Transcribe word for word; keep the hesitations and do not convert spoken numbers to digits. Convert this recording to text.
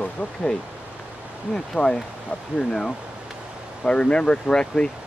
Okay, I'm gonna try up here now. If I remember correctly.